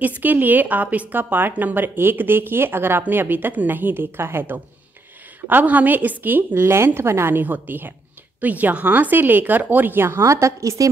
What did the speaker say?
इसके लिए आप इसका पार्ट नंबर 1 देखिए अगर आपने अभी तक नहीं देखा है तो। अब हमें इसकी लेंथ बनानी होती है, तो यहाँ से लेकर और यहाँ तक इसे